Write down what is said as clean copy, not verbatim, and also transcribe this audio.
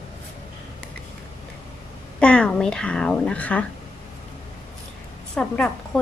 9 ไม้เท้านะคะ สำหรับคน